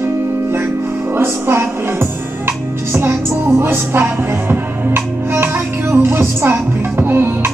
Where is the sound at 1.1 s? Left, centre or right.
Right.